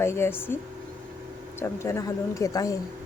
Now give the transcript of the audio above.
पाहिजे अशी चमच्यानं हलवून घेत आहे.